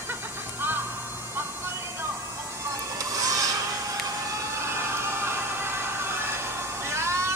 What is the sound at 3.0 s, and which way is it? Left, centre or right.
Filing, right.